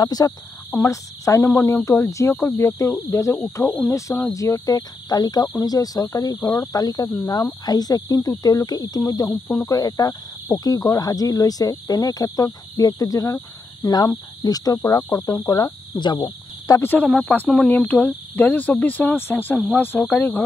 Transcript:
তাৰপিছত আমাৰ 4 নম্বৰ নিয়মটো হ'ল, যিসকল ব্যক্তিৰ 2018-19 চনৰ জিঅ' টেগ তালিকা অনুযায়ী চৰকাৰী ঘৰৰ তালিকাত নাম আহিছে, কিন্তু তেওঁলোকে ইতিমধ্যে সম্পূৰ্ণকৈ এটা পকী ঘৰ সাজি লৈছে, তেনে ক্ষেত্ৰত ব্যক্তিজনৰ নাম লিষ্টৰ পৰা কৰ্তন কৰা যাব। তাৰপিছত আমাৰ 5 নম্বৰ নিয়মটো হ'ল, 2024 চনত চেংচন হোৱা চৰকাৰী ঘৰৰ।